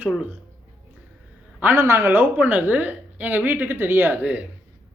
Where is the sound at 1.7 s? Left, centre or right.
Right.